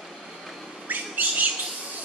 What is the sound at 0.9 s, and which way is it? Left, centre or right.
Bird, right.